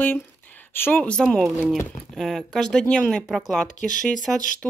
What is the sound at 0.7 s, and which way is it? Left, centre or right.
Speech, left.